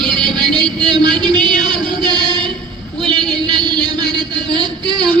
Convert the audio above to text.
இறைவனுக்கு மகிமையாகுக. உலகில் நல்ல மனத்தவர்க்கு.